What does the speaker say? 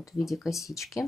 В виде косички.